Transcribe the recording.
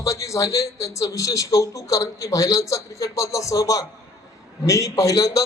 सहभागी झाले त्यांचं विशेष कौतुक, कारण की महिलांचा क्रिकेटमधला सहभाग मी पहिल्यांदाच.